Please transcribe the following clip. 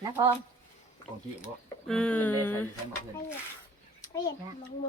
นะพอง กองกี้บ่ อืม ได้ใส่ใส่มาเพิ่น ไปเห็นมัง